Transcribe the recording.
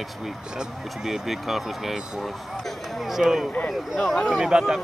Next week, which will be a big conference game for us. So, tell me about that.